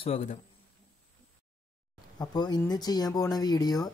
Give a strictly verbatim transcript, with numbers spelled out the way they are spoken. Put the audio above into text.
സ്വാഗതം. അപ്പോൾ ഇന്ന് ചെയ്യാൻ പോണ വീഡിയോ.